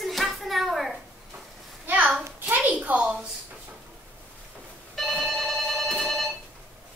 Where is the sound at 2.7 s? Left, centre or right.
Right.